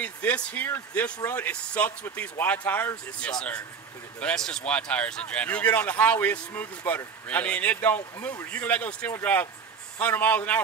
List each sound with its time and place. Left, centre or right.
0.0 s speech: centre